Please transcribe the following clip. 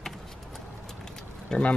Remember.